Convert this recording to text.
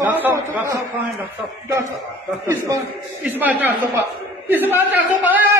Doctor साहब, doctor साहब कहाँ हैं? डॉक्टर साहब, डॉक्टर साहब, इस बार 400 पार, इस बार 400 पार।